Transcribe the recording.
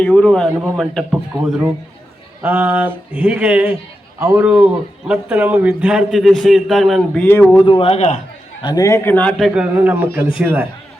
ಇವರು ಅನುಭವ ಮಂಟಪಕ್ಕೆ ಹೋದರು. ಹೀಗೆ ಅವರು ಮತ್ತು ನಮಗೆ ವಿದ್ಯಾರ್ಥಿ ದಶೆ ಇದ್ದಾಗ ನಾನು BA ಓದುವಾಗ ಅನೇಕ ನಾಟಕಗಳನ್ನು ನಮಗೆ ಕಲಿಸಿದ್ದಾರೆ.